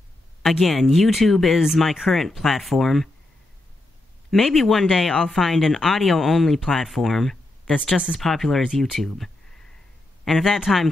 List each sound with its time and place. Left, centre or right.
0.4 s speech: centre
4.3 s speech: centre